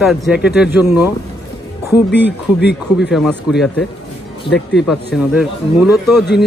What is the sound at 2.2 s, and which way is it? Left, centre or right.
Speech, left.